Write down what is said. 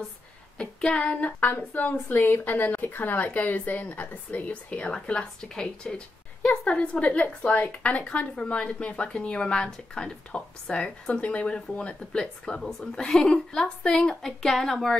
Again, it's long sleeve, and then it kind of like goes in at the sleeves here, like elasticated. Yes, that is what it looks like, and it kind of reminded me of like a new romantic kind of top, so something they would have worn at the Blitz Club or something. Last thing, again, I'm worried